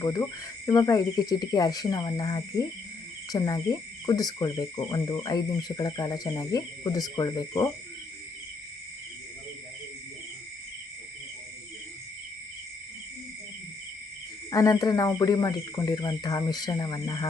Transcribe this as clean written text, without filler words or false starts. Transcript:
ಇವಾಗ ಇದಕ್ಕೆ ಚಿಟಿಕೆ ಅರಿಶಿನವನ್ನು ಹಾಕಿ ಚೆನ್ನಾಗಿ ಕುದಿಸ್ಕೊಳ್ಬೇಕು. ಒಂದು 5 ನಿಮಿಷಗಳ ಕಾಲ ಚೆನ್ನಾಗಿ ಕುದಿಸ್ಕೊಳ್ಬೇಕು. ಆನಂತರ ನಾವು ಪುಡಿ ಮಾಡಿಟ್ಕೊಂಡಿರುವಂತಹ ಮಿಶ್ರಣವನ್ನು.